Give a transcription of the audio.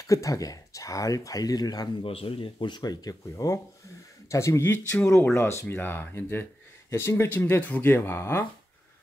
깨끗하게 잘 관리를 한 것을 볼 수가 있겠고요. 자, 지금 2층으로 올라왔습니다. 현재 싱글 침대 2개와